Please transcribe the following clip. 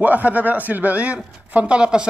وأخذ برأس البعير، فانطلق.